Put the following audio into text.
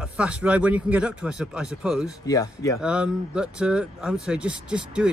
A fast ride when you can get up to, I suppose. Yeah, yeah. But I would say just do it.